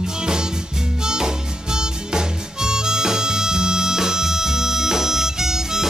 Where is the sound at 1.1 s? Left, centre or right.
Right.